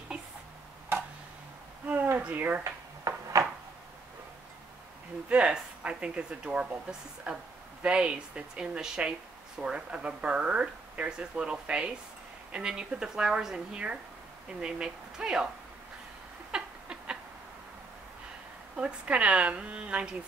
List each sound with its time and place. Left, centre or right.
2.2 s speech: right
2.6 s drawer open or close: right
5.3 s speech: centre
16.5 s a sound: centre
18.8 s speech: centre